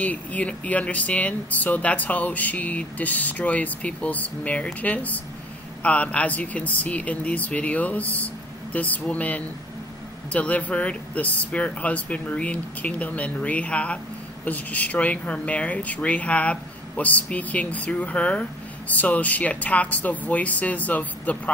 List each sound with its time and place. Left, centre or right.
0.0 s speech: centre